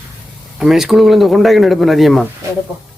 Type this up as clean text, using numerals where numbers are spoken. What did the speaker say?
நம்ம ஸ்கூலுக்குள்ள இந்த கொண்டாக்கணும் எடுப்பேன் அதிகமாக. எடுப்போம்.